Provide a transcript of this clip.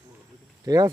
ঠিক আছে।